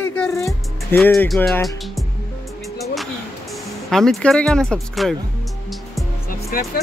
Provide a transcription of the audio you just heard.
कर रहे? ये देखो यार, अमित करेगा ना सब्सक्राइब? सबस्क्राईब.